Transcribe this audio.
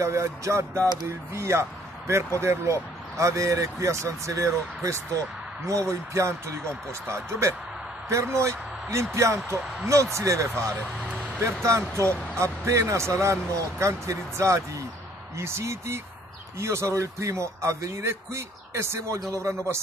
Aveva già dato il via per poterlo avere qui a San Severo questo nuovo impianto di compostaggio. Beh, per noi l'impianto non si deve fare, pertanto appena saranno cantierizzati i siti io sarò il primo a venire qui e se vogliono dovranno passare.